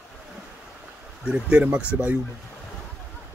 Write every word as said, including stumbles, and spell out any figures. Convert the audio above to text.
Directeur Max Bayubu.